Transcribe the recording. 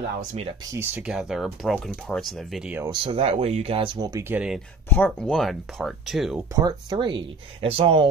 Allows me to piece together broken parts of the video, so that way you guys won't be getting part 1, part 2, part 3. It's all